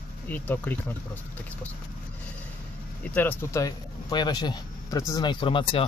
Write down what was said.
I to kliknąć po prostu w taki sposób. I teraz tutaj pojawia się precyzyjna informacja.